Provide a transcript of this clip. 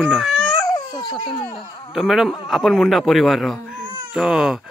ମୁଣ୍ଡା। ସରସ୍ୱତୀ ମୁଣ୍ଡା। ତ ମ୍ୟାଡ଼ାମ, ଆପଣ ମୁଣ୍ଡା ପରିବାରର ତ।